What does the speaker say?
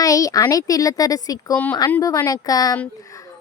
Hi, அனைத்து இல்லத்தரசிக்கும் அன்பு வணக்கம்.